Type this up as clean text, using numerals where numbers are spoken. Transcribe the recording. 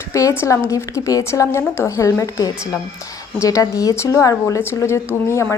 পেয়েছিলাম, গিফট কি পেয়েছিলাম জানো তো? হেলমেট পেয়েছিলাম, যেটা দিয়েছিল আর বলেছিল যে তুমি আমার।